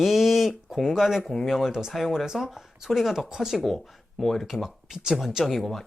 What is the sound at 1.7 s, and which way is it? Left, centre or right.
Speech, centre.